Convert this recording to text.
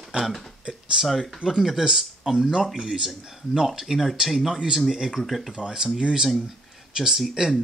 So looking at this, I'm not using, not N-O-T, not using the aggregate device. I'm using just the in.